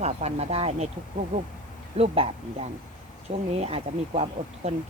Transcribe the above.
ฝ่าฟันมาได้ในทุกรูปแบบเหมือนกัน ช่วงนี้อาจจะมีความอดทน